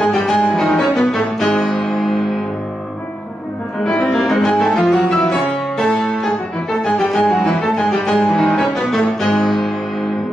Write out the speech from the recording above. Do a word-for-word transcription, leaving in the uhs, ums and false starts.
(no speech)